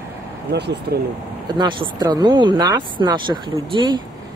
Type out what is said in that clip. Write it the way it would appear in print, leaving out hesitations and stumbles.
Нашу страну. Нашу страну, нас, наших людей.